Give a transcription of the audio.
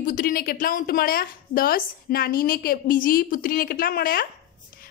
પુત્રીને કેટલા ઊંટ મળ્યા? 10. નાનીને કે બીજી પુત્રીને કેટલા મળ્યા?